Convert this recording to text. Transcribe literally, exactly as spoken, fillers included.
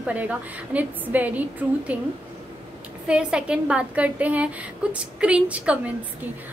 पड़ेगा, and it's very true thing. फिर second बात करते हैं कुछ क्रिंज कमेंट्स की।